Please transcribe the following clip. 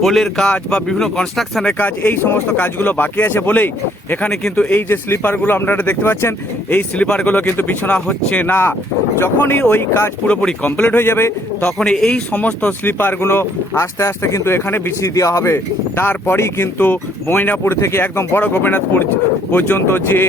পোলের কাজ বা বিভিন্ন কনস্ট্রাকশনের কাজ, এই সমস্ত কাজগুলো বাকি আছে বলেই এখানে কিন্তু এই যে স্লিপারগুলো আপনারা দেখতে পাচ্ছেন, এই স্লিপারগুলো কিন্তু বিছানা হচ্ছে না। যখনই ওই কাজ পুরোপুরি কমপ্লিট হয়ে যাবে তখনই এই সমস্ত স্লিপারগুলো আস্তে আস্তে কিন্তু এখানে বিছিয়ে দেওয়া হবে। তারপরেই কিন্তু ময়নাপুর থেকে একদম বড় গোপীনাথপুর পর্যন্ত যে